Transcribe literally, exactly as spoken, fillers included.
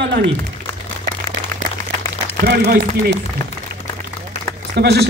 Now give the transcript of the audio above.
Dla nich. W roli wojsk niemieckich. Stowarzyszenie.